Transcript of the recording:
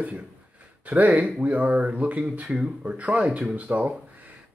You. Today we are looking to, or trying to install,